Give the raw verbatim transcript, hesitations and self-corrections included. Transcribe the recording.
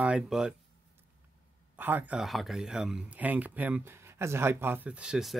But Haw- uh, Hawkeye, um, Hank Pym has a hypothesis.